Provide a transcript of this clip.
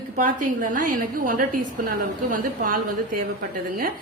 பாத்தீங்கன்னா எனக்கு 1.5 டீஸ்பூன் அளவுக்கு வந்து பால் வந்து தேவைப்பட்டதுங்க.